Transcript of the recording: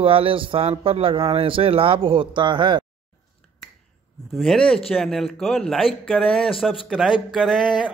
वाले स्थान पर लगाने से लाभ होता है। मेरे चैनल को लाइक करें, सब्सक्राइब करें।